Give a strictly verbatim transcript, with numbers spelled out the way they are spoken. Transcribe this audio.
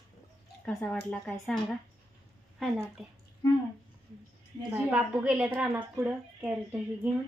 कसा वाटला काय सांगा. हाय ना ते. बाय, बापू गेल्यात रानात पुढं कॅरेट ही घेऊन.